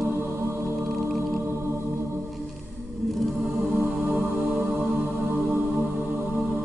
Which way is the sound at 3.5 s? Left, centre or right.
Right.